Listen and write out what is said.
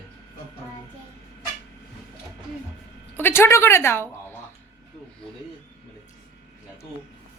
ওকে ছোট করে দাও। বাবা তো বলে মানে এত।